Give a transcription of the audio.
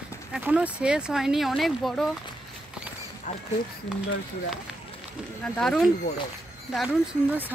এখনো শেষ হয়নি, অনেক বড় আর খুব সুন্দর পুরা, দারুণ বড়, দারুণ সুন্দর।